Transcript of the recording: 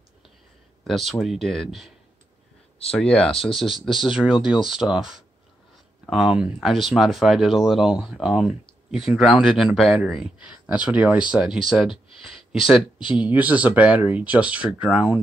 That's what he did. So yeah, so this is real deal stuff. I just modified it a little. You can ground it in a battery. That's what he always said. He said he uses a battery just for ground.